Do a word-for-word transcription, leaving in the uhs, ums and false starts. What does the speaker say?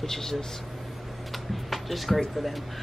which is just, just great for them.